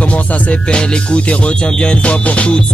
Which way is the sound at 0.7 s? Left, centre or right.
Left.